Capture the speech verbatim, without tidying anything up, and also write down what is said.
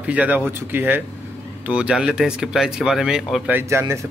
काफ़ी ज़्यादा हो चुकी है। तो जान लेते हैं इसके प्राइस के बारे में। और प्राइस जानने से।